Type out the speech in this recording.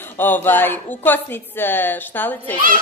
Ovaj, ukosnice, šnalice i